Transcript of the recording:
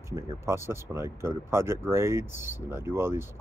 Document your process. When I go to project grades and I do all these